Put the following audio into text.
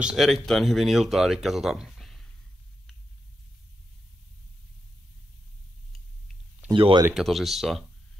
Erittäin hyvin iltaa, eli joo, eli tosissaan.